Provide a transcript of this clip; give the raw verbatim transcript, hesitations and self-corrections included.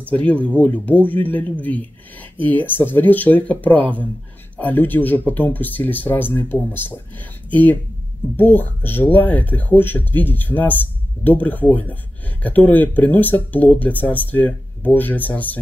Сотворил его любовью для любви и сотворил человека правым, а люди уже потом пустились в разные помыслы. И Бог желает и хочет видеть в нас добрых воинов, которые приносят плод для Царствия Божия, Царствия.